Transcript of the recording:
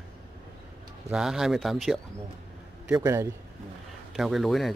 Giá 28 triệu. Tiếp cái này đi. Theo cái lối này.